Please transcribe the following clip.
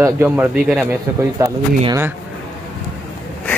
जो मर्जी करें, हमें इससे कोई ताल्लुक नहीं है ना।